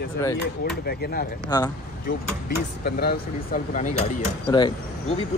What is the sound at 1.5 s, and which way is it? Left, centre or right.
Speech, centre.